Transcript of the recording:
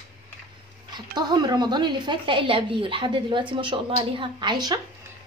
حطاها من رمضان اللي فات، لا اللي قبليه، لحد دلوقتي ما شاء الله عليها عايشه.